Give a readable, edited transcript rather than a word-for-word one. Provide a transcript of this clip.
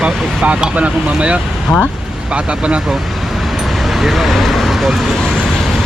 Pata pa na ako mamaya. Ha? Pata pa na ako. Pero,